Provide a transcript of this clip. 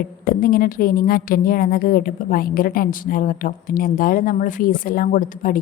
പെട്ടെന്ന് ഇങ്ങനെ training attend ചെയ്യണമെന്നൊക്കെ കേട്ടപ്പോൾ ഭയങ്കര ടെൻഷനായിരുന്നു കേട്ടോ. പിന്നെ എന്തായാലും നമ്മൾ ഫീസെല്ലാം കൊടുത്ത്.